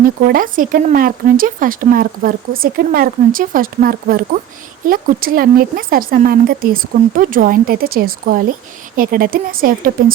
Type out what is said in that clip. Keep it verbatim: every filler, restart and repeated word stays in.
కూడా second mark నుంచి first mark వరకు, సెకండ్ మార్క్ నుంచి ఫస్ట్ మార్క్ వరకు ఇలా కుచ్చులన్నిటిని సరిసమానంగా తీసుకుంటూ జాయింట్ అయితే చేసుకోవాలి. ఎక్కడైతే నేను సేఫ్టీ పిన్స్.